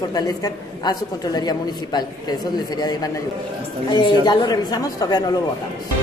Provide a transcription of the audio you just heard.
Fortalezcan a su Contraloría Municipal, que eso les sería de gran ayuda. Ya lo revisamos, todavía no lo votamos.